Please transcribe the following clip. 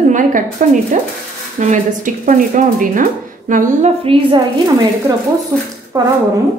இந்த மாதிரி கட் பண்ணிவிட்டு நம்ம இதை ஸ்டிக் பண்ணிட்டோம் அப்படின்னா நல்லா ஃப்ரீஸ் ஆகி நம்ம எடுக்கிறப்போ சூப்பராக வரும்.